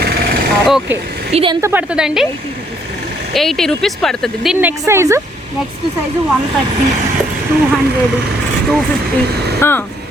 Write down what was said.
Okay, ఇది ఎంత పడుతుందండి? ₹80 పడుతుంది. దీని next size? Next size 130, 200, 250.